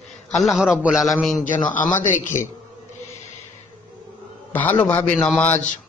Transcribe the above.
আল্লাহ রব্বুল আলামিন যেন আমাদেরকে ভালোভাবে নামাজ।